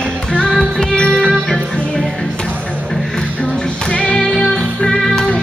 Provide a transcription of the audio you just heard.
Don't clean up your tears. Don't you share your smile.